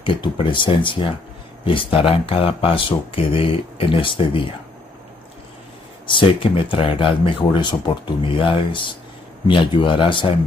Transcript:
Que tu presencia estará en cada paso que dé en este día. Sé que me traerás mejores oportunidades, me ayudarás a